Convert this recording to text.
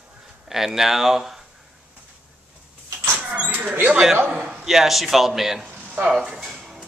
And now... Yeah, she followed me in. Oh, okay.